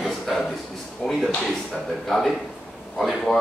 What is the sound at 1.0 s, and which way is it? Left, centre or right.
Speech, left.